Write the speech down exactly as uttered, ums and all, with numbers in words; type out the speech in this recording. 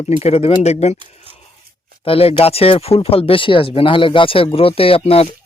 আপনি কেটে দেবেন, দেখবেন তাহলে গাছের ফুল ফল বেশি আসবে। নাহলে গাছের গ্রোথে আপনার।